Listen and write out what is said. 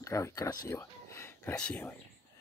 Ой, красиво, красивый.